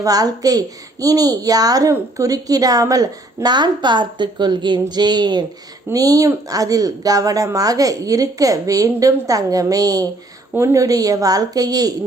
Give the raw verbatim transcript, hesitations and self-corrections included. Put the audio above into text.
வாழ்க்கை இனி யாரும் குறுக்கிடாமல் நான் பார்த்து கொள்கின்றேன். நீயும் அதில் கவனமாக இருக்க வேண்டும் தங்கமே. உன்னுடைய வாழ்க்கையை.